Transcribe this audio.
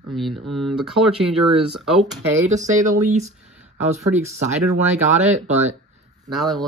I mean, the color changer is okay to say the least. I was pretty excited when I got it, but now that I'm